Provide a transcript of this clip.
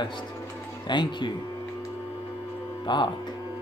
Thank you. Fuck.